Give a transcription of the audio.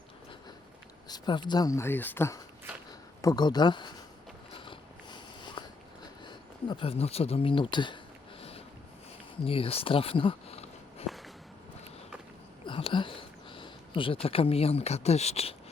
Sprawdzalna jest ta pogoda. Na pewno co do minuty nie jest trafna, ale że taka mijanka deszcz.